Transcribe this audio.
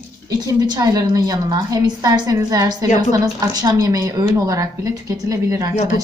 İkindi çaylarının yanına hem isterseniz eğer seviyorsanız akşam yemeği öğün olarak bile tüketilebilir arkadaşlar.